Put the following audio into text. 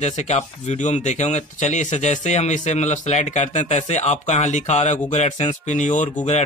जैसे कि आप वीडियो में देखे होंगे। तो चलिए इसे जैसे ही हम इसे मतलब सेलेक्ट करते हैं तैसे आपका यहाँ लिखा आ रहा है Google AdSense pin your Google।